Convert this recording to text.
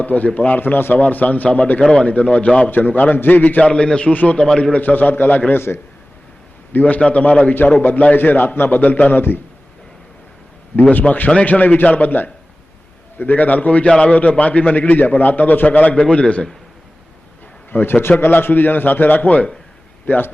છે. પ્રાર્થના સવાર સાંજ શા માટે કરવાની, તેનો આ જવાબ છે. એનું કારણ, જે વિચાર લઈને સૂશો તમારી જોડે 6-7 કલાક રહેશે. દિવસના તમારા વિચારો બદલાય છે, રાતના બદલતા નથી. દિવસમાં ક્ષણે ક્ષણે વિચાર બદલાય. તે દેખાત હલકો વિચાર આવ્યો તો 5 મિનિટમાં નીકળી જાય, પણ રાતના તો 6 કલાક ભેગો જ રહેશે. હવે 6-6 કલાક સુધી જેને સાથે રાખવો હોય તે.